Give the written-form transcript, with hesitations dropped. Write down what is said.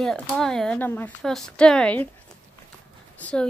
Get fired on my first day. So.